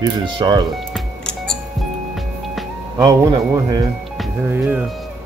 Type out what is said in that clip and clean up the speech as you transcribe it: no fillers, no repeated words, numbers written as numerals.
He's in Charlotte. Oh, one at one hand. Yeah.